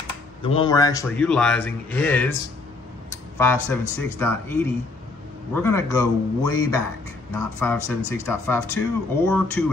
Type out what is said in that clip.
The one we're actually utilizing is 576.80. We're gonna go way back, not 576.52 or 280.